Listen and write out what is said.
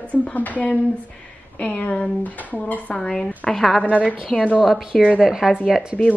Some pumpkins and a little sign. I have another candle up here that has yet to be